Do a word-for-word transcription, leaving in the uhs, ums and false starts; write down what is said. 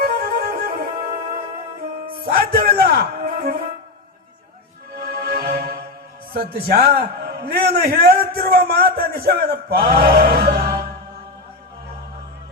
ಸಾಧ್ಯವಿಲ್ಲ. ಸತೀಶ, ನೀನು ಹೇಳುತ್ತಿರುವ ಮಾತ ನಿಜವೇನಪ್ಪ?